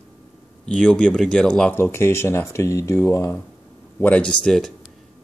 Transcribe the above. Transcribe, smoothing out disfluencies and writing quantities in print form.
You'll be able to get a lock location after you do what I just did.